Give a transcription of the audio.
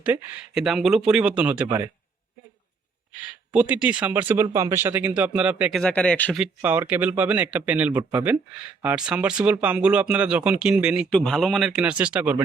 এই দামগুলো পরিবর্তন হতে পারে। প্রতিটি সাবমার্সিবল পাম্পের সাথে কিন্তু আপনারা প্যাকেজ আকারে 100 ফিট পাওয়ার কেবল পাবেন, একটা প্যানেল বোর্ড পাবেন। আর সাবমার্সিবল পাম্পগুলো আপনারা যখন কিনবেন একটু ভালো মানের কেনার চেষ্টা করবেন।